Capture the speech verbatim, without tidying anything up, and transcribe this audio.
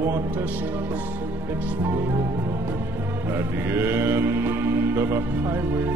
Water stops its flow at the end of a highway.